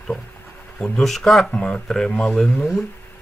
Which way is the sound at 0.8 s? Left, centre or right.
Centre.